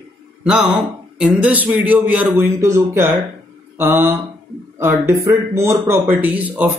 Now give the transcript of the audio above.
Now, in this video, we are going to look at different more properties of